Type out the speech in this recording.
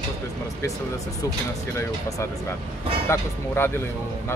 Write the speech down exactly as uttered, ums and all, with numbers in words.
Koji smo raspisali da se sufinansiraju fasade zgrada. Tako smo uradili u